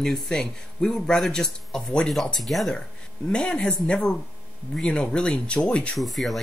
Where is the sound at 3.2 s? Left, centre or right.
Centre.